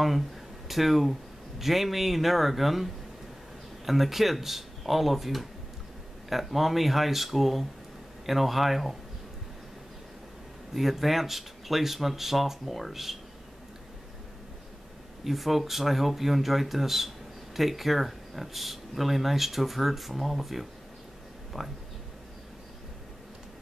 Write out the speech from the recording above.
To Jamie Narragon and the kids, all of you, at Maumee High School in Ohio, the Advanced Placement Sophomores. You folks, I hope you enjoyed this. Take care. It's really nice to have heard from all of you. Bye.